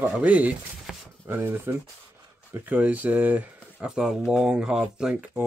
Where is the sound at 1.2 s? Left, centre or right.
Right.